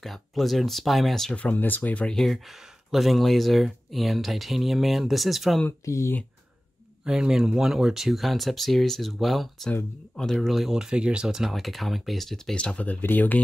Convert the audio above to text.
Got Blizzard, Spymaster from this wave right here, Living Laser, and Titanium Man. This is from the Iron Man 1 or 2 concept series as well. It's a other really old figure, so it's not like a comic based, it's based off of the video game.